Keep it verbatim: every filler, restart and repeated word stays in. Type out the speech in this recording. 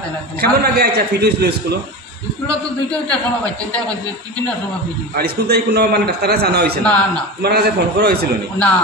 কেমন আগে আচ্ছা ফিট হয়েছিল স্কুল? স্কুলে তো দুইটা দুইটার সময় বাচ্চা কইছে, টিফিনের সময় ফিট। আর স্কুল থেকে কোনো মানে ডাক্তার জানা হয়েছে? না না। তোমার কাছে ফোন করা হয়েছিল নি? না।